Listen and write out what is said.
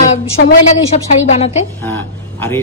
সময় লাগে এইসব শাড়ি বানাতে? হ্যাঁ, আর।